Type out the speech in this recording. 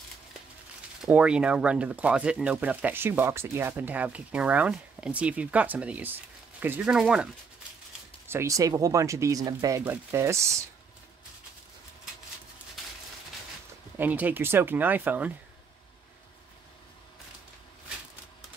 Or, you know, run to the closet and open up that shoebox that you happen to have kicking around and see if you've got some of these, because you're going to want them. So you save a whole bunch of these in a bag like this. And you take your soaking iPhone.